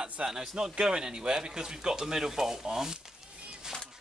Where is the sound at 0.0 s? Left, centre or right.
Centre.